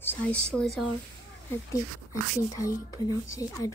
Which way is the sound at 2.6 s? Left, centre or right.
Centre.